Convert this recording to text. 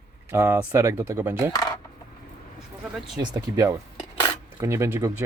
A serek do tego będzie? Już może być. Jest taki biały. Tylko nie będzie go gdzie.